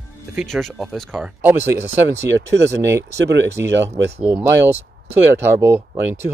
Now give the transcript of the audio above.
The features of this car. Obviously, it's a 7-seater 2008 Subaru Exija with low miles, 2-litre turbo, running